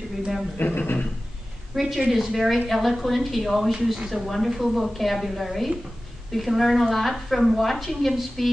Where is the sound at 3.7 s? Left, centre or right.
Centre.